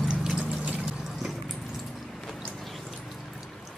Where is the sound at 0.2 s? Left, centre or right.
Centre.